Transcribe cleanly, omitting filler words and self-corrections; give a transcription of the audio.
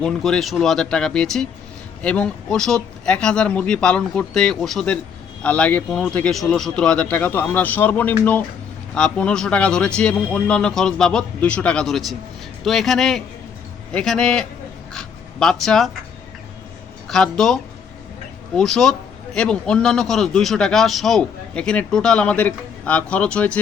গুণ করে 16,000 টাকা পেয়েছি। এবং ওষুধ 1000 মুরগি পালন করতে ওষুধের লাগে 15 থেকে 16-17 হাজার টাকা। তো আমরা সর্বনিম্ন 1500 টাকা ধরেছি এবং অন্যান্য খরচ বাবদ 200 টাকা ধরেছি। তো এখানে বাচ্চা, খাদ্য, ঔষধ এবং অন্যান্য খরচ 200 টাকা সহ এখানে টোটাল আমাদের খরচ হয়েছে।